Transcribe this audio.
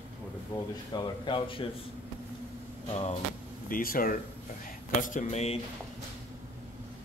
With the goldish color couches. These are custom made.